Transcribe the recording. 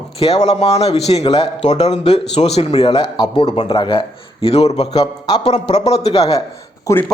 கேவலமான விஷயங்களை தொடர்ந்து சோசியல் மீடியாவில் அப்லோடு பண்ணுறாங்க. இது ஒரு பக்கம். அப்புறம் பிரபலத்துக்காக குறிப்பாக.